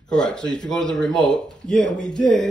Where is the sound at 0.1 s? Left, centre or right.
Centre.